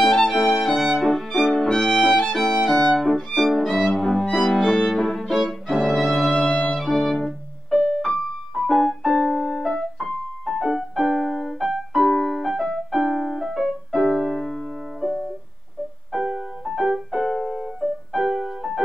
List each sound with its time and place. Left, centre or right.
0.5 s music: centre
3.0 s violin: centre
3.4 s music: centre
4.5 s violin: centre
5.9 s music: centre
6.3 s music: left
6.8 s music: centre
11.6 s keyboard: centre
12.1 s music: centre
12.4 s music: centre
14.4 s piano: centre
14.7 s music: centre
17.5 s keyboard: centre
17.8 s music: centre